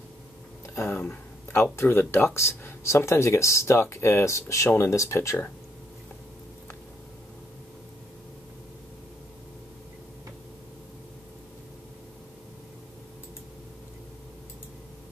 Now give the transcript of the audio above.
out through the ducts. Sometimes it gets stuck, as shown in this picture.